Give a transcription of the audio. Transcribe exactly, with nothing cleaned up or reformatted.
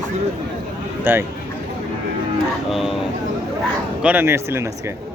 তাই? ও, কটা নিয়ে এসেছিলেন আজকে?